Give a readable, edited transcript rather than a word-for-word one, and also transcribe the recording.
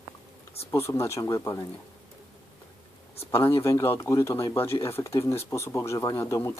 Sposób na ciągłe palenie. Spalanie węgla od góry to najbardziej efektywny sposób ogrzewania domu.